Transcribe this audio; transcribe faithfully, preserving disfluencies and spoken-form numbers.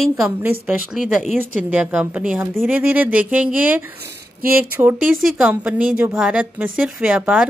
Company, specially the East India Company. हम धीरे धीरे देखेंगे कि एक छोटी सी कंपनी जो भारत में सिर्फ व्यापार।